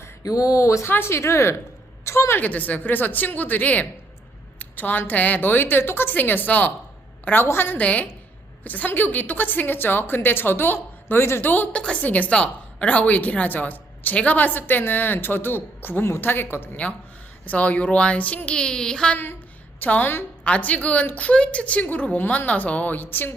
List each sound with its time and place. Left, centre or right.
0.2 s speech: left
0.9 s a woman's voice: left
1.1 s a woman's voice: left
2.4 s a woman's voice: left
7.3 s a woman's voice: left
7.8 s a woman's voice: left
17.4 s a woman's voice: left
18.5 s speech: centre
19.1 s a woman's voice: left
20.4 s a woman's voice: left